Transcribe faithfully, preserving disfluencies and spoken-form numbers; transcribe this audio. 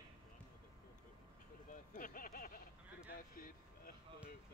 One or the four. Bit of both. Bit of both, dude.